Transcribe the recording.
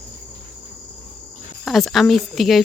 आज आमीच तिगांय.